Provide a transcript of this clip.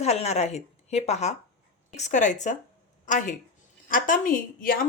घालणार आहेत. हे पहा, मिक्स करायचं आहे. आता मी या.